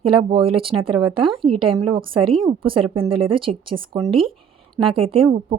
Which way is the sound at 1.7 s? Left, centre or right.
Right.